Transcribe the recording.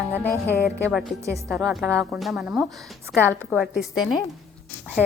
అనగానే హెయిర్కే పట్టించేస్తారు. అట్లా కాకుండా మనము స్కాల్ప్కి పట్టిస్తేనే.